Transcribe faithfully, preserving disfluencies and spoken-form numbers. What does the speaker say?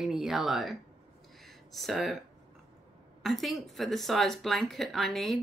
Yellow. So I think for the size blanket I need,